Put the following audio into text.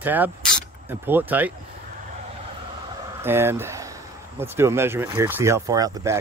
Tab and pull it tight. And let's do a measurement here to see how far out the back.